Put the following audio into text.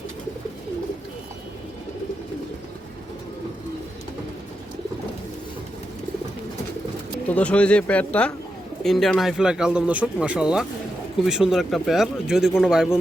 তো দর্শক, এই যে পেয়ারটা Indian high flyer কালদম দর্শক, মাশাআল্লাহ খুবই সুন্দর একটা পেয়ার। যদি কোনো ভাই